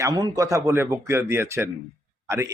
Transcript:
এমন কথা বলে বক্তৃতা দিয়েছেন। আর।